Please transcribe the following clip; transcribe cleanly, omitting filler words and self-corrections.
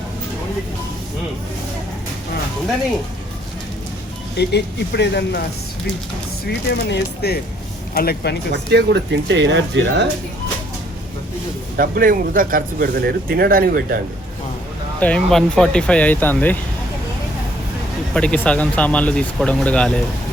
ఉండని. ఇప్పుడు ఏదన్నా స్వీట్ ఏమన్నా వేస్తే వాళ్ళకి పనికి. వట్టే కూడా తింటే ఎనర్జీరా. డబ్బులు ఏం వృధా ఖర్చు పెడతలేరు, తినడానికి పెట్టండి. టైం 1:45 అవుతుంది. ఇప్పటికి సగం సామాన్లు తీసుకోవడం కూడా కాలేదు.